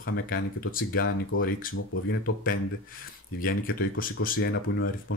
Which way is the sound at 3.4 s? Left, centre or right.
Left.